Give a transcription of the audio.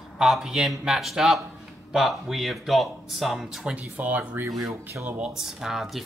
RPM matched up, but we have got some 25 rear wheel kilowatts.